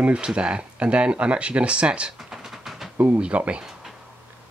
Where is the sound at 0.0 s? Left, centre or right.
Centre.